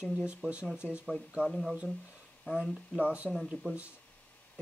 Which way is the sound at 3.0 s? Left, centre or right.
Right.